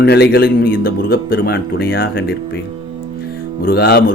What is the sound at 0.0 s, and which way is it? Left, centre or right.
Speech, left.